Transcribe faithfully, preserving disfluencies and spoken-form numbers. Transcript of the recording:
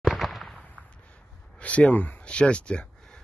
Всем счастья.